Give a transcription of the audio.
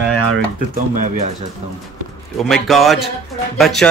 मैं यहाँ रख देता हूँ, मैं भी आ जाता हूँ। Oh my God, बच्चा।